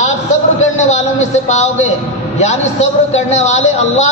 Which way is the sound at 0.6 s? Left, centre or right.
Left.